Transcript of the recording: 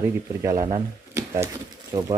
Di perjalanan kita coba.